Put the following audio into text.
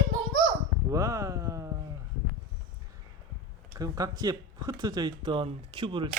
몽구. 와. 그럼 각지에 흩어져 있던 큐브를.